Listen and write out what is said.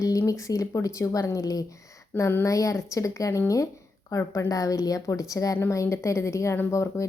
മല്ലി മിക്സിയിൽ പൊടിച്ചു പറഞ്ഞില്ലേ, നന്നായി അരച്ചെടുക്കുകയാണെങ്കിൽ കുഴപ്പമുണ്ടാവില്ല. പൊടിച്ച കാരണം അതിന്റെ തരിതരി കാണുമ്പോൾ അവർക്ക്.